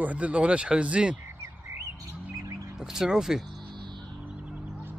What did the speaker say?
واحد الأغنية شحال زين، راك تسمعوا فيه.